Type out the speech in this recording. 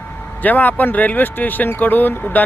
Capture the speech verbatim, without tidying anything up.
जेव्हा आपण रेल्वे स्टेशनकडून उड्डाण.